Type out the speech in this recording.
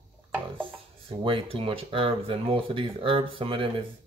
Because it's way too much herbs, and most of these herbs, some of them is